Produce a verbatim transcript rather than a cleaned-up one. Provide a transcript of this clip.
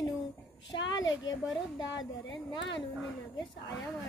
ನೀನು ಶಾಲೆಗೆ ಬರುವುದಾದರೆ ನಾನು ನಿನಗೆ ಸಹಾಯ.